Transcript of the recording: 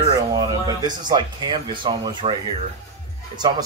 On it, but this is like canvas almost right here. It's almost